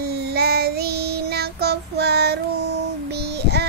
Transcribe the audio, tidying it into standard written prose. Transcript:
Alladzina kafaru.